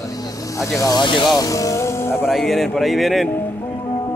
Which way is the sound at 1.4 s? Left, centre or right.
Left.